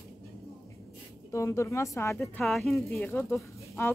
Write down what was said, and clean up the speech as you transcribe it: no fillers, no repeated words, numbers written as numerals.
Dondurma sade tahin diyor.